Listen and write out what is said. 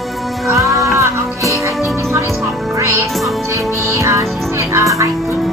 Okay, I think this one is from Grace from JB. She said, I think